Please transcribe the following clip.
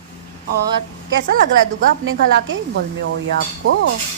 और कैसा लग रहा है दुर्गा अपने घर आके? गर्मी हो गई आपको?